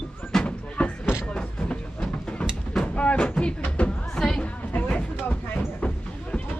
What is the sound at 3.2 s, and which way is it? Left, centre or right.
Music, left.